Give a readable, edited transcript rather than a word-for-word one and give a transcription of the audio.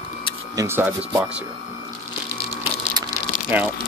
Inside this box here. Now,